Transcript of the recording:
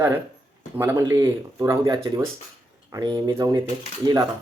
मला म्हणली तू राहू दे आजचे दिवस आणि मी जाऊन येते, येईल आता.